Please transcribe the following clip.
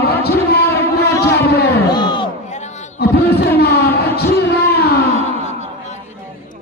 अच्छी मार, इतना अच्छा बॉल और फिर से मार, अच्छी मार।